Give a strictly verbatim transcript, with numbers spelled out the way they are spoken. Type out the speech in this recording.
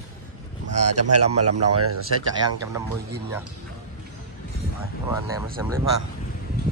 Mà một trăm hai mươi lăm mà làm nồi sẽ chạy ăn một trăm năm mươi zin nha. Rồi, cảm ơn anh em xem clip ha.